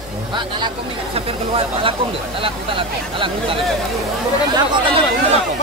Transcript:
Pak, ta' langkong nih, sampèyan keluar, ta' langkong deh, ta' langkong, ta' langkong, ta' langkong, ta' langkong. Ta' langkong, ta' langkong, ta' langkong.